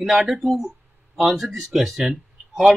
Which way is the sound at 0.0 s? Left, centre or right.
Centre.